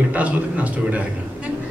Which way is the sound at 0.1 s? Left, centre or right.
Right.